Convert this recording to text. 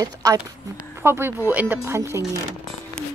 I probably will end up punching you.